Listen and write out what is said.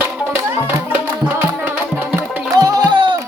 সুন্দরী নামটি। ও।